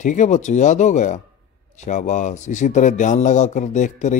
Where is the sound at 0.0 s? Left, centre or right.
Left.